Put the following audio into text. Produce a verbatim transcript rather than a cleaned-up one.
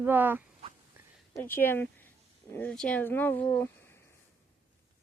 Chyba rzuciłem, rzuciłem znowu.